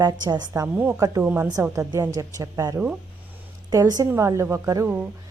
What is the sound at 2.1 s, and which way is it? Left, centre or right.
Speech, right.